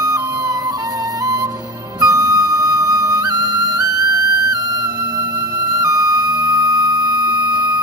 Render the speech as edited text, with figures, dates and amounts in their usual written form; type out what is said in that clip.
(no speech)